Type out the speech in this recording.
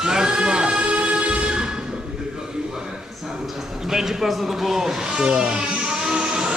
Smak, smak. I będzie pan zadowolony. Tak.